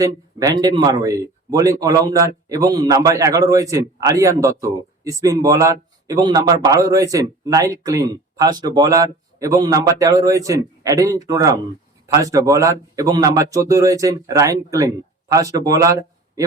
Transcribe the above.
Van den Merwe, bowling allrounder এবং number 11 রয়েছেন Aryan Dutta, spin bowler এবং নাম্বার 12 রয়েছেন নাইল ক্লিং, ফাস্ট বোলার এবং নাম্বার 13 রয়েছেন অ্যাডেন টোরাম, ফাস্ট বোলার এবং নাম্বার 14 রয়েছেন রায়ান ক্লিং, ফাস্ট বোলার।